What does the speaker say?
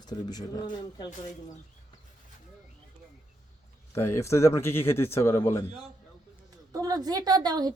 ইফতারের বিষয়টা। আমি খেয়াল করে দিব। তাই ইফতারিতে আপনার কি কি খেতে ইচ্ছা করে বলেন? তোমরা যেটা দাও।